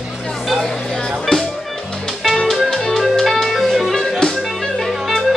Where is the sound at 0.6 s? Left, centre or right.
Centre.